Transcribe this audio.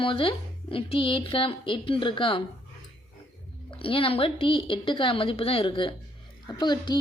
போது டி 8க்கான 8ன்னு இருக்கா? ஏன் நமக்கு டி 8க்கான மதிப்பு தான் இருக்குது. அப்போ டி.